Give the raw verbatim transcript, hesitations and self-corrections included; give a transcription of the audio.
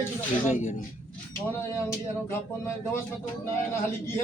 Dugay gyud. Mao na yang ano gapon may gawas pa to na nahaligihan.